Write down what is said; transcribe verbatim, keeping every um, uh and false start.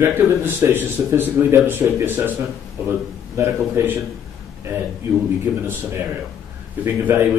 Objective in this station is to physically demonstrate the assessment of a medical patient, and you will be given a scenario. You're being evaluated.